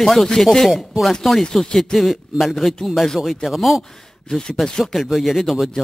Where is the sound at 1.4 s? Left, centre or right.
Centre.